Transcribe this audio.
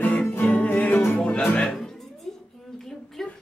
Les pieds au fond de la mer. Didi, une gloup gloup.